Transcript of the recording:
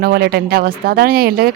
പോലെ കേട്ടോ എന്റെ അവസ്ഥ. അതാണ് ഞാൻ എല്ലാ